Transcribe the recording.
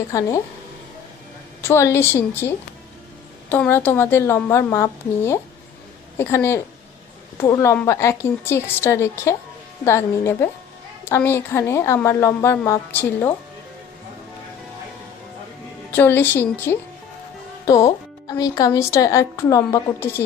এখানে 44 ইঞ্চি। তোমরা তোমাদের লম্বার মাপ নিয়ে এখানে পুরো লম্বা 1 ইঞ্চি এক্সট্রা রেখে দাগ নিয়ে নেবে। আমি এখানে আমার লম্বার মাপ ছিল 40 ইঞ্চি, তো আমি কামিজটা একটু লম্বা করতে।